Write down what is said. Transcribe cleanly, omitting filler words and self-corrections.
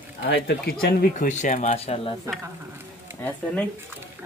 आज तो किचन भी खुश है माशाल्लाह से, ऐसे नहीं।